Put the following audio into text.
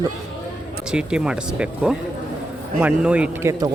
ಚೀಟಿ ಮಾಡಿಸ್ಬೇಕು. ಮಣ್ಣು ಇಟ್ಟಿಗೆ.